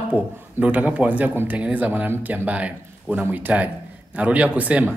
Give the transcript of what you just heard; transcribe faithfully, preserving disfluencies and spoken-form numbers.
Hapo ndo utakapoanzia kumtengeneza mwanamke ambaye unamhitaji. Narudia kusema.